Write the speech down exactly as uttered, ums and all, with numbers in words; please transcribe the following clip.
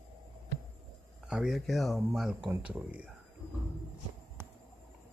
Había quedado mal construida.